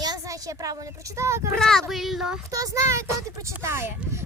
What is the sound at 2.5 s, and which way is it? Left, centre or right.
A child's voice, right.